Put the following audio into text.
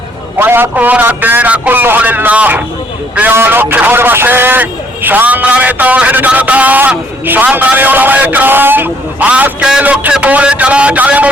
ওয়ায়াকুন আদ-দীন কুল্লুহু লিল্লাহ। প্রিয় লক্ষ্মীপুরবাসী, সংগ্রামী তাওহীদ জনতা, সংগ্রামী ওলামায়ে কেরাম, আজকে লক্ষ্মীপুর জেলা জামে।